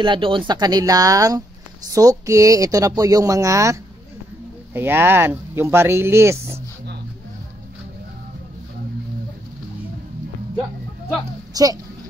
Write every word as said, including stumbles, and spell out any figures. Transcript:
Sila doon sa kanilang suki. Ito na po yung mga, ayan, yung barilis. Che.